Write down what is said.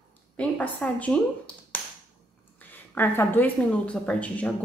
Bem passadinho. Marcar 2 minutos a partir de agora.